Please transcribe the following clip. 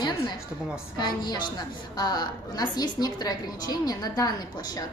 Чтобы у нас... Конечно. У нас есть некоторые ограничения на данной площадке.